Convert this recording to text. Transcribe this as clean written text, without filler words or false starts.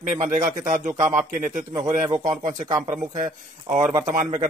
में मनरेगा के तहत जो काम आपके नेतृत्व में हो रहे हैं वो कौन कौन से काम प्रमुख है, और वर्तमान में अगर